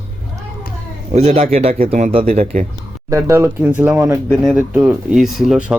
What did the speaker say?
ওই যে ডাকে ডাকে তোমার দাদি ডাকে। এটা হলো কিনছিলাম অনেক দিনের, একটু ই ছিল।